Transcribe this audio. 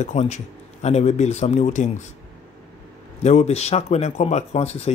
The country, and then we build some new things. They will be shocked when they come back and see say.